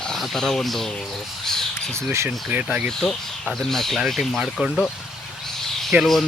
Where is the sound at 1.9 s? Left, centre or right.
Right.